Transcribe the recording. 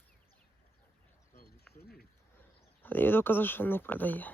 А Давідо казав, що не продає.